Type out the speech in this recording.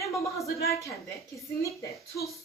Mama hazırlarken de kesinlikle tuz,